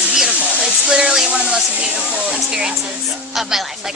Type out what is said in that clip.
Beautiful. It's literally one of the most beautiful experiences of my life.